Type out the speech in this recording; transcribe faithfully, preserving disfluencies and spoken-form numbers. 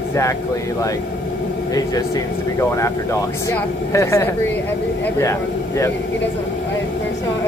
Exactly, like, he just seems to be going after dogs. Yeah, just every, every, everyone. Yeah, yep. He, he doesn't, I, there's not